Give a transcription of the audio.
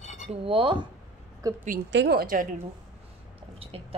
Dua keping. Tengok je dulu. Cerita.